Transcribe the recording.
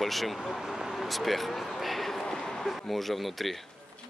Большим успехом. Мы уже внутри.